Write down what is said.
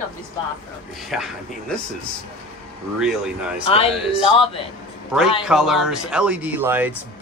Of this bathroom. Yeah, I mean, this is really nice, guys. I love it. Bright colors, LED lights,